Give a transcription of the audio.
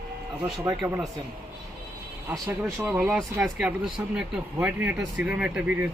আপনারা সবাই কেমন আছেন? আশা করি সবাই ভালো আছেন। আজকে আপনাদের সামনে একটা হোয়াইটিং একটা সিরাম একটা ভিডিও।